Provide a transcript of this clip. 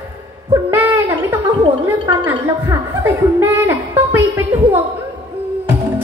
คุณแม่น่ะไม่ต้องมาห่วงเรื่องปาหนันแล้วค่ะ แต่คุณแม่น่ะต้องไปเป็นห่วง